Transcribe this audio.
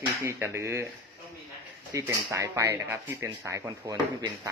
ที่จะรื้อ ที่เป็นสายไฟนะครับ ที่เป็นสาย control ที่เป็นสาย